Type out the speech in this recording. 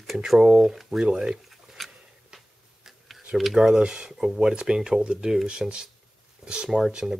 Control relay. So regardless of what it's being told to do, since the smarts in the